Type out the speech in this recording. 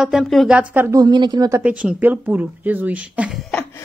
É o tempo que os gatos ficaram dormindo aqui no meu tapetinho. Pelo puro, Jesus.